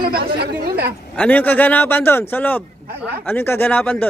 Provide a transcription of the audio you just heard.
Ano yung kaganapan doon sa loob? Ano yung kaganapan doon?